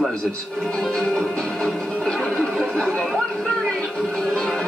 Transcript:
Explosives. 130.